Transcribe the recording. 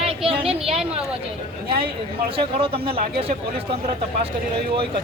કે અમને ન્યાય મળવો જોઈએ. ન્યાય મળશે ખરો? તમને લાગે છે પોલીસ તંત્ર તપાસ કરી રહ્યું હોય?